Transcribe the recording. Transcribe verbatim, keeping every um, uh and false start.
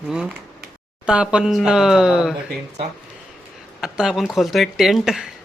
आता आपण अं, टेंटचा. आता आपण खोलतोय टेंट.